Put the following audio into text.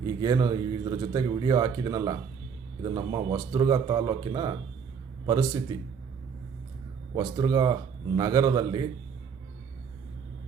ಈಗೇನು ಇದ್ರ ಜೊತೆಗೆ ವಿಡಿಯೋ ಹಾಕಿದ್ದೀನಲ್ಲ, ಇದು ನಮ್ಮ ಹೊಸದುರ್ಗ ತಾಲೂಕಿನ ಪರಿಸ್ಥಿತಿ. ಹೊಸದುರ್ಗ ನಗರದಲ್ಲಿ.